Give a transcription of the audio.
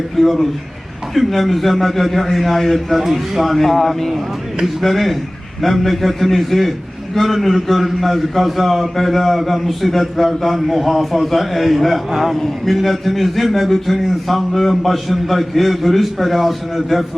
Bekliyoruz. Cümlemize mededi inayetler ihsan eyle. Amin. Bizleri, memleketimizi görünür görünmez gaza, bela ve musibetlerden muhafaza eyle. Amin. Milletimizin ve bütün insanlığın başındaki virüs belasını def.